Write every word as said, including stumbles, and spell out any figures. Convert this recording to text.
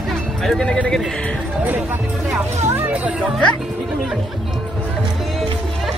Ayo kene kene kene. Kene.